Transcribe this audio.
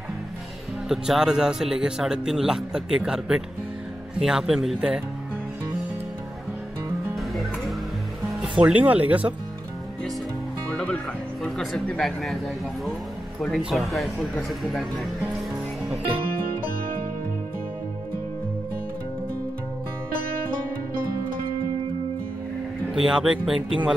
तो 4000 से लेके 3.5 लाख तक के कारपेट यहाँ पे मिलते हैं। फोल्डिंग वाले क्या सब? Yes sir, foldable card fold कर सकते हैं, बैग में आ जाएगा। फोल्डिंग कॉट का है, फोल्ड कर सकते हैं, बैग में आ जाएगा। ओके। तो यहाँ पे एक पेंटिंग वाला।